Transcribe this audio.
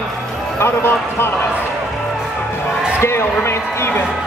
Out of Autonomous. Scale remains even.